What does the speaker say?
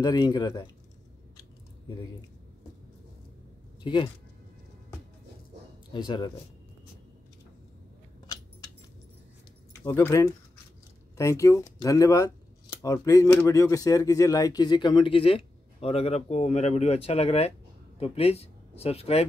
अंदर इंक रहता है, ये देखिए, ठीक है, ऐसा रहता है। Okay friend, thank you, धन्यवाद। और प्लीज़ मेरे वीडियो को शेयर कीजिए, लाइक कीजिए, कमेंट कीजिए। और अगर आपको मेरा वीडियो अच्छा लग रहा है तो प्लीज़ सब्सक्राइब।